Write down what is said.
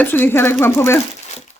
Lepsze niech Jarek wam powie.